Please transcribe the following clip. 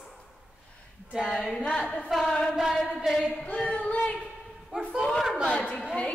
Down at the farm by the big blue lake were four muddy pigs.